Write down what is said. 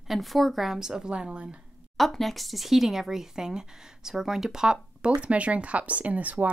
and 4 grams of lanolin. Up next is heating everything, so we're going to pop both measuring cups in this water.